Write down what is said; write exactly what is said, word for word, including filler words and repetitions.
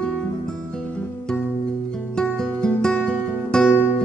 (no speech)